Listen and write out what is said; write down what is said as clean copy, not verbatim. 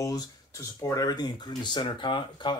To support everything, including the center